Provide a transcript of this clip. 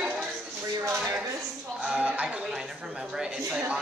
Were you really nervous? I kind of remember it. It's like on.